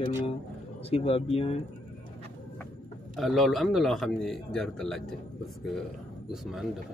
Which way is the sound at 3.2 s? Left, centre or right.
Centre.